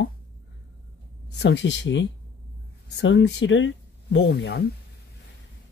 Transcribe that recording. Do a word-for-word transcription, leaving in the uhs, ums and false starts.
성씨시 성씨를 모으면.